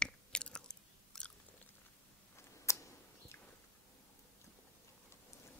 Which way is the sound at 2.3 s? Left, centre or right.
Left.